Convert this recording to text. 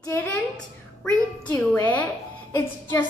Didn't redo it. It's just